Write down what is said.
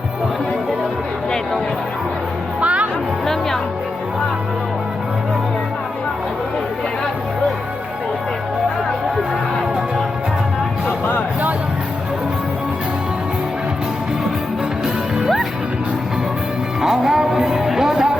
ใหญ่โต ปัง เริ่มยัง เอาครับเดินทาง